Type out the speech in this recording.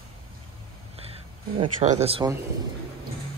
I'm gonna try this one.